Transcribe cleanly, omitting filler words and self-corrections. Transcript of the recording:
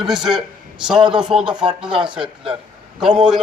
Bizi sağda solda farklı lanse ettiler. Kamuoyuna.